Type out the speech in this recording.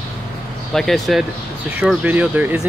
Like I said, it's a short video. There isn't